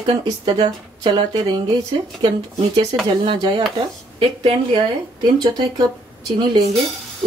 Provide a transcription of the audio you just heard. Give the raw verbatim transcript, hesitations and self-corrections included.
इस तरह चलाते रहेंगे इसे कि नीचे से जल ना जाए आटा। एक पैन लिया है, तीन चौथाई कप चीनी लेंगे।